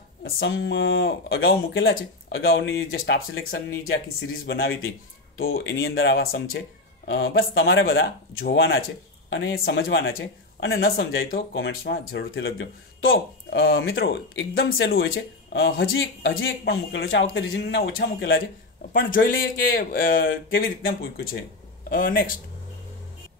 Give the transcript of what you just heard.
સમ અગાઉ મૂકેલા છે. અગાઉની જે સ્ટાફ સિલેક્શનની જે આખી સિરીઝ બનાવી હતી, તો એની અંદર આવા સમ છે. બસ તમારે બધા જોવાના છે અને સમજવાના છે, અને ન સમજાય તો કોમેન્ટ્સમાં જરૂરથી લખજો. તો મિત્રો, એકદમ સહેલું હોય છે. હજી એક પણ મૂકેલો છે. આ વખતે રિઝનિંગના ઓછા મૂકેલા છે, પણ જોઈ લઈએ કે કેવી રીતના મૂક્યું છે. નેક્સ્ટ.